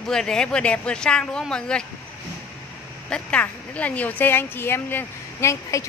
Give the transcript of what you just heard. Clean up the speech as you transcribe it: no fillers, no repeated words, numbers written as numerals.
Vừa rẻ vừa đẹp vừa sang đúng không mọi người? Tất cả rất là nhiều xe, anh chị em nhanh tay.